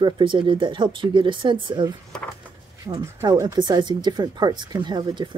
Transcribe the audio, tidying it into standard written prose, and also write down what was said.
Represented that helps you get a sense of how emphasizing different parts can have a different